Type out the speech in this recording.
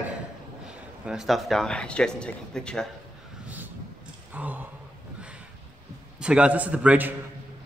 My stuff down. It's Jason taking a picture. So guys, this is the bridge.